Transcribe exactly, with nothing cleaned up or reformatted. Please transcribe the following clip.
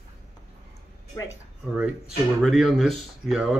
Ready. All right, so we're ready on this. Y ahora.